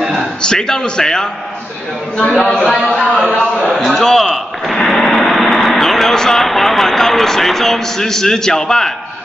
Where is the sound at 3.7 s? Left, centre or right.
Centre.